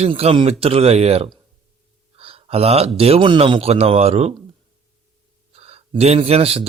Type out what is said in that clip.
ఇంకా మిత్రులుగా అయ్యారు. అలా దేవుణ్ణి నమ్ముకున్న వారు దేనికైనా సిద్ధ.